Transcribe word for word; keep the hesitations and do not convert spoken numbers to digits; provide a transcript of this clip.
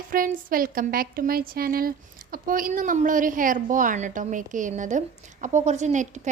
Friends, welcome back to my channel. അപ്പോൾ ഇന്ന് നമ്മളൊരു ഹെയർ ബോ ആണ് കേട്ടോ മേക്ക് ചെയ്യുന്നത്. അപ്പോൾ കുറച്ച് നെറ്റ്.